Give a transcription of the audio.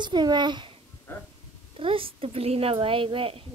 Terus Mas. Terus dibeli wae gue.